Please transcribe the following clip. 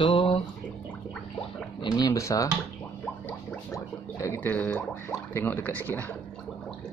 So ini yang besar. Kita tengok dekat sikit lah.